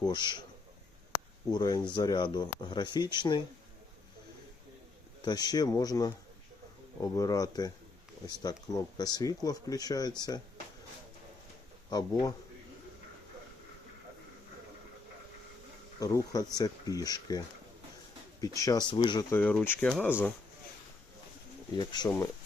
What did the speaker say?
Також уровень заряду графічний. Та ще можна обирати ось так, кнопка світла включається, або рухатися пішки. Під час вижатої ручки газу, якщо ми